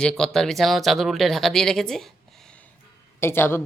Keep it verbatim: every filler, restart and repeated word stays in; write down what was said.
যে কর্তার বিছানার চাদর উল্টে ঢাকা দিয়ে রেখেছি, এই চাদর।